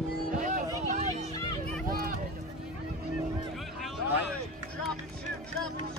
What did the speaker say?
Drop and shoot, drop and